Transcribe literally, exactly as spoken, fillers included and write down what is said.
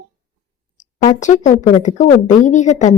பச்சை கற்பூரத்துக்கு ஒரு தெய்வீக தன்மை.